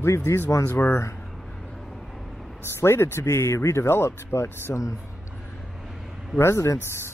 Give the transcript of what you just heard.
Believe these ones were slated to be redeveloped, but some residents